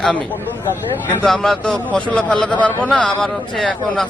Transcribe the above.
আমি কিন্তু আমরা তো ফসলও ফেলাতে পারবো না, আবার হচ্ছে এখন।